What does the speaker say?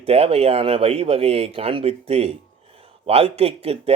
தேவையான வழிவகையை காண்பித்து வாழ்க்கைக்கு.